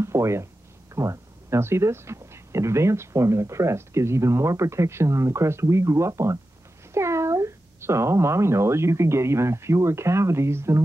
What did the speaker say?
For you. Come on. Now see this? Advanced Formula Crest gives even more protection than the Crest we grew up on. So? So, Mommy knows you could get even fewer cavities than